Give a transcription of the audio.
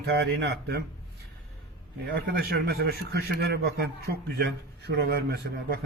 Tarihini attım. Arkadaşlar mesela şu köşelere bakın, çok güzel. Şuralar mesela bakın.